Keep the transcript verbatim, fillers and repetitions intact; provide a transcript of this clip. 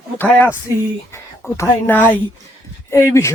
কোথায় আছি, কোথায় নাই, এই বিষয়।